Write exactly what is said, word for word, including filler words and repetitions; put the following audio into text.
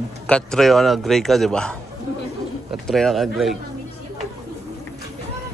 Catriona Gray ka, di ba? Catriona Gray.